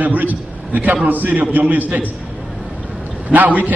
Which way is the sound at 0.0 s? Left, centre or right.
Right.